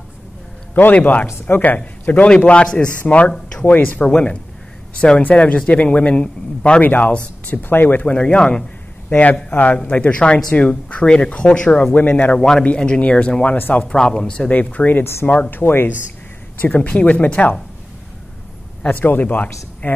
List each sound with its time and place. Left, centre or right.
0.7 s speech: left
2.1 s speech: left
4.0 s speech: left
6.8 s speech: left
8.1 s speech: left
9.1 s speech: left
11.8 s speech: left
12.4 s speech: centre
13.6 s speech: left
13.8 s speech: centre
14.5 s speech: left
15.5 s speech: left
16.6 s speech: left
18.9 s speech: left